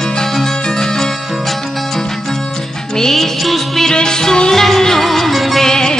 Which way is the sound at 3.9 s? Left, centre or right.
Centre.